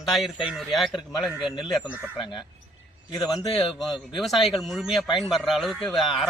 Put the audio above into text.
2500 ஏக்கருக்கு மேலே இங்கே நெல் ஏற்று கொட்டுறாங்க. இதை வந்து விவசாயிகள் முழுமையாக பயன்படுற அளவுக்கு.